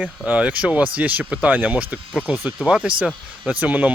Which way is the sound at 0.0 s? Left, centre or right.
Centre.